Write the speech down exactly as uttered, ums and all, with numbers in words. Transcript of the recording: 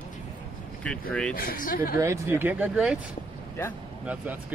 Good grades. Good grades? Do you get good grades? Yeah. That's, that's good.